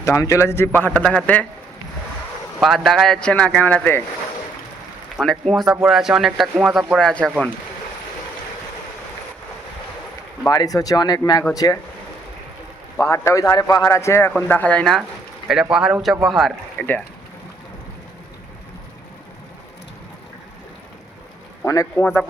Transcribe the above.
তো আমি চলে এসেছি পাহাড়টা দেখাতে। পাহাড় দেখা যাচ্ছে না ক্যামেরাতে, অনেক কুয়াশা পড়ে আছে, অনেকটা কুয়াশা পড়ে আছে এখন। বারিশ হচ্ছে, অনেক মেঘ হচ্ছে। পাহাড়টা ওই ধারে পাহাড় আছে, এখন দেখা যায় না। এটা পাহাড়, উঁচা পাহাড় এটা। অনেক কুয়াশা।